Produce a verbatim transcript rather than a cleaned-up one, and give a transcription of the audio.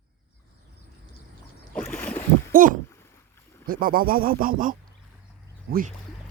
อู้ เฮ้ยเบาเบาเบาเบาเบาเบา อุ้ย